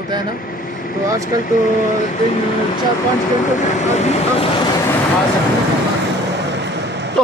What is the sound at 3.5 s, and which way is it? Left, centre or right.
Speech, left.